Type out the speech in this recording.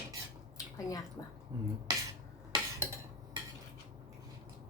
พยาธิบ่